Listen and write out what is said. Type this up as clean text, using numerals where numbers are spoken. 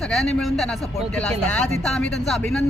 सगळ्यांनी मिळून त्यांना सपोर्ट केला असता. आज इथं आम्ही त्यांचं अभिनंदन.